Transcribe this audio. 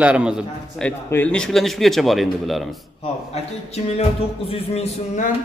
Aytib qo'yaylik, nechi puldan nechi pulgacha bor endi bularimiz? Xo'p, aka, 2 900 000 so'mdan.